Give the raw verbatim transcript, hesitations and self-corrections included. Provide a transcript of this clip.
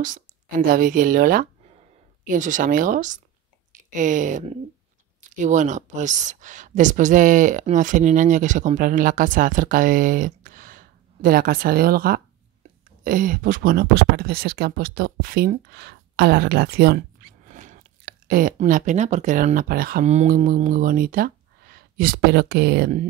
En David y en Lola y en sus amigos. Eh, y bueno, pues después de no hace ni un año que se compraron la casa cerca de, de la casa de Olga, eh, pues bueno, pues parece ser que han puesto fin a la relación. Eh, una pena porque eran una pareja muy, muy, muy bonita. Y espero que,